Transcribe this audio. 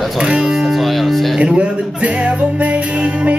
That's all I gotta say. And well, the devil made me.